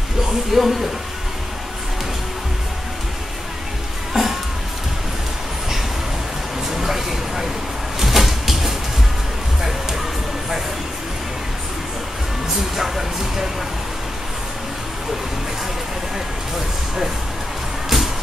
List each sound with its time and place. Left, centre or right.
0.5 s speech: centre
4.1 s music: centre
6.7 s a sound: centre
8.0 s cupboard open or close: centre
12.7 s vehicle: centre
17.8 s music: centre